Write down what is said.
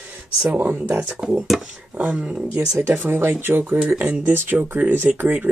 So, that's cool. Yes, I definitely like Joker, and this Joker is a great